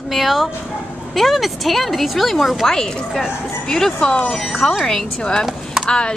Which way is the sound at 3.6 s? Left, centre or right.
Centre.